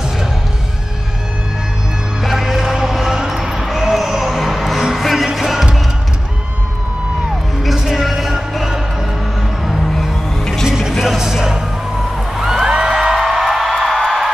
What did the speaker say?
Back it on up, oh, fill your cup up, let's tear it up, up, and kick the dust up.